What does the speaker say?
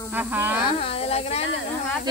Ajá. Ajá, de la grande. Ajá.